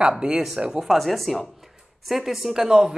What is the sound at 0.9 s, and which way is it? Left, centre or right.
Speech, centre.